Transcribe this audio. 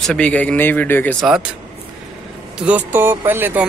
सभी का एक नई वीडियो के साथ। तो दोस्तों, पहले तो हम